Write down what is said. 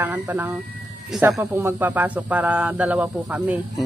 Kailangan pa ng isa pa pong magpapasok para dalawa po kami.